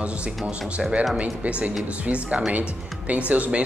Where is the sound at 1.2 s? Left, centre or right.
Right.